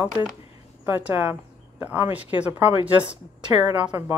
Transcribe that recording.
But the Amish kids will probably just tear it off and